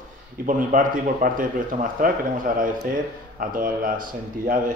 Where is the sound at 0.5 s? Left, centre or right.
Right.